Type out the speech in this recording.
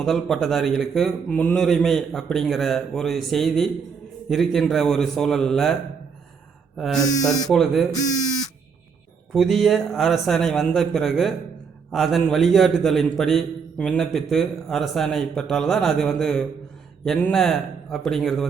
முதல் பட்டதாரிகளுக்கு முன்னுரிமை அப்படிங்கிற ஒரு செய்தி இருக்கின்ற ஒரு சூழலில் தற்பொழுது புதிய அரசாணை வந்த பிறகு அதன் வழிகாட்டுதலின்படி விண்ணப்பித்து அரசாணை பெற்றால்தான் அது என்ன அப்படிங்கிறது.